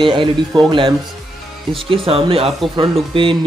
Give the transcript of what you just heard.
LED fog lamps. इसके सामने आपको फ्रंट लुक पे।